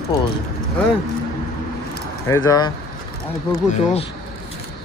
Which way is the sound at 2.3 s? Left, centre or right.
Centre.